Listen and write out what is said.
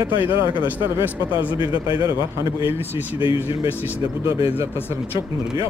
Detayları arkadaşlar, Vespa tarzı bir detayları var. Hani bu 50 cc'de, 125 cc'de bu da benzer tasarım çok kullanılıyor.